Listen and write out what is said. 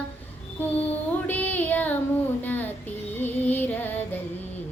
ಕೂಡಿ ಯಮುನ ತೀರದಲ್ಲಿ.